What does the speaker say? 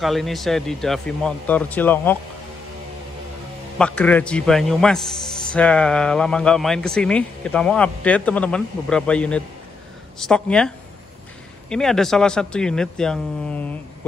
Kali ini saya di Davi Motor Cilongok, Pageraji Banyumas. Saya lama nggak main ke sini. Kita mau update teman-teman beberapa unit stoknya. Ini ada salah satu unit yang